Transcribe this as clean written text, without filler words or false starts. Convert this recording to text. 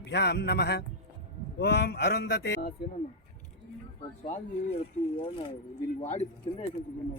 భ్యాం నమః. ఓం అరుంధతి. స్వామి దీన్ని వాడి కింద వేసింది.